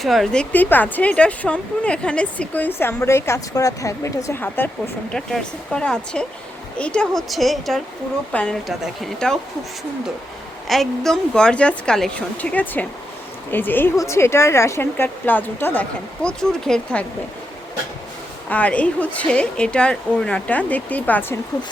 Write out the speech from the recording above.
দেখতেই পাচ্ছেন এটা সম্পূর্ণ এখানে সিকোয়েন্স এমব্রয়ডারি কাজ করা থাকবে। এটা হচ্ছে হাতার পোর্শনটা টার্সেল করা আছে। এইটা হচ্ছে এটার পুরো প্যানেলটা দেখেন, এটাও খুব সুন্দর, একদম গর্জাস কালেকশন, ঠিক আছে? এই যে এই হচ্ছে এটার রাশিয়ান কাট প্লাজোটা দেখেন, প্রচুর ঘের থাকবে। আর এই হচ্ছে এটার ওড়নাটা দেখতেই পাচ্ছেন, খুব।